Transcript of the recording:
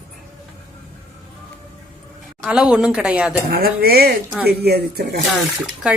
அளவு ஒன்றும் கிடையாது. அளவே தெரியாது. இத்தனை காலம்.